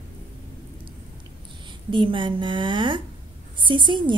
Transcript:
Di mana sisinya